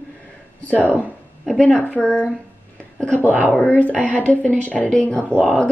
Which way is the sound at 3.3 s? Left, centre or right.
Right.